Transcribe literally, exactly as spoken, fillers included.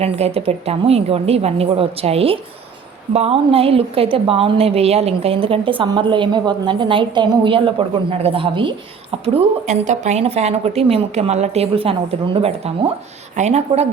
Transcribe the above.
డిఫరెంట్గా అయితే పెట్టాము. ఇంకోండి, ఇవన్నీ కూడా వచ్చాయి. బాగున్నాయి, లుక్ అయితే బాగున్నాయి. వేయాలి ఇంకా, ఎందుకంటే సమ్మర్లో ఏమైపోతుందంటే నైట్ టైం ఉయ్యాల్లో పడుకుంటున్నాడు కదా అవి, అప్పుడు ఎంత పైన ఫ్యాన్ ఒకటి, మేము మళ్ళీ టేబుల్ ఫ్యాన్ ఒకటి, రెండు పెడతాము. అయినా కూడా.